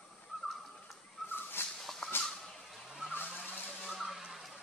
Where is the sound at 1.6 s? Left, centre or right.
Left.